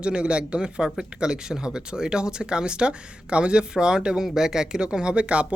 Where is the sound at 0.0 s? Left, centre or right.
Right.